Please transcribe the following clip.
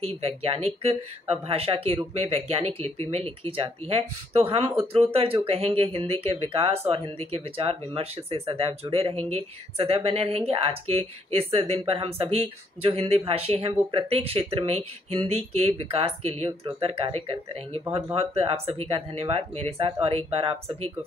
ही वैज्ञानिक भाषा के रूप में वैज्ञानिक लिपि में लिखी जाती है। तो हम उत्तरोत्तर जो कहेंगे हिंदी के विकास और हिंदी के विचार विमर्श से सदैव जुड़े रहेंगे, सदैव बने रहेंगे। आज के इस दिन पर हम सभी जो हिंदी भाषी हैं वो प्रत्येक क्षेत्र में हिंदी के विकास के लिए उत्तरोत्तर कार्य करते रहेंगे। बहुत बहुत आप सभी का धन्यवाद मेरे साथ, और एक बार आप सभी को।